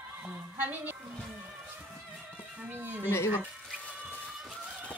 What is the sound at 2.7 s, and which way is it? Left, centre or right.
Speech, right.